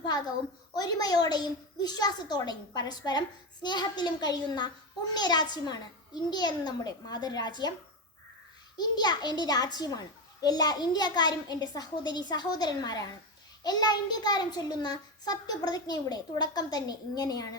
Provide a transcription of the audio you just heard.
വിഭാഗവും ഒരുമയോടെയും വിശ്വാസത്തോടെയും പരസ്പരം സ്നേഹത്തിലും കഴിയുന്ന പുണ്യരാജ്യമാണ് ഇന്ത്യ എന്ന നമ്മുടെ മാതൃരാജ്യം. ഇന്ത്യ എന്റെ രാജ്യമാണ്. എല്ലാ ഇന്ത്യക്കാരും എന്റെ സഹോദരി സഹോദരന്മാരാണ്. എല്ലാ ഇന്ത്യക്കാരും ചൊല്ലുന്ന സത്യപ്രതിജ്ഞയുടെ തുടക്കം തന്നെ ഇങ്ങനെയാണ്.